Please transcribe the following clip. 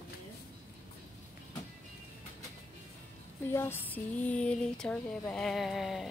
We are see the turkey bag.